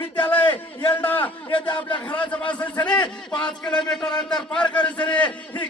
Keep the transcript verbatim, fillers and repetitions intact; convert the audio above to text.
विद्यालय येल्डा येथे आपल्या घराच्या पासून पाच किलोमीटर अंतर पार करीत ही.